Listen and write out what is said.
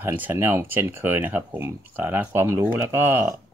พัน Channel เช่นเคยนะครับผมสาระความรู้แล้วก็